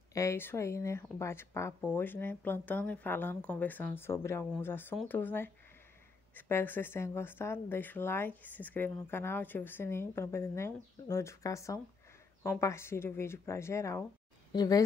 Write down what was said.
É isso aí, né? O bate-papo hoje, né? Plantando e falando, conversando sobre alguns assuntos, né? Espero que vocês tenham gostado. Deixe o like, se inscreva no canal, ative o sininho para não perder nenhuma notificação. Compartilhe o vídeo para geral. De vez